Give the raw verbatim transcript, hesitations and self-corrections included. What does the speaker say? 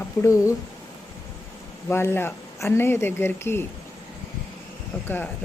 అప్పుడు వాళ్ళ అన్నయ్య దగ్గరికి ఒక.